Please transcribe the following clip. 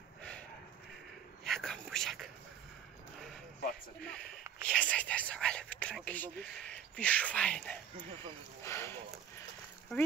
Ja, komm, Busiak. Ihr seid ja so alle dreckig. Wie Schweine.